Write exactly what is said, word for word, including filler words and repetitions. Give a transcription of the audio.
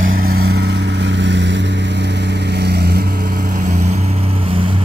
(no speech)